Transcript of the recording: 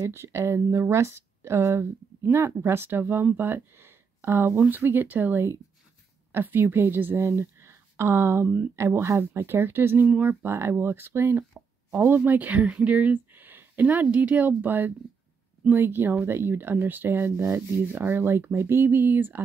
And the rest of, not rest of them, but once we get to like a few pages in, I won't have my characters anymore, but I will explain all of my characters in not detail, but like, you know, that you'd understand that these are like my babies.